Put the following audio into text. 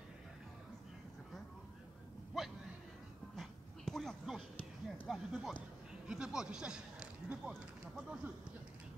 C'est prêt? Ouais. Oriente, gauche. Viens, là, je déborde. Je déborde, je cherche. Je déborde. Il n'y a pas d'enjeu.